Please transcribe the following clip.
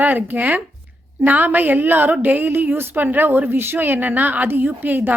இருக்கேன். நாம் எல்லாரும் டெய்லி யூஸ் பண்ணுற ஒரு விஷயம் என்னென்னா அது யூபிஐ தான்.